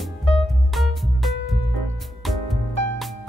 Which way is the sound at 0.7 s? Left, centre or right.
Centre.